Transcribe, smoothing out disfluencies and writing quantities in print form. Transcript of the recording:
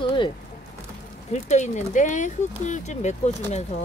흙을 들떠 있는데 흙을 좀 메꿔주면서.